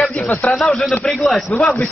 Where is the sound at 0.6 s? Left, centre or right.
Centre.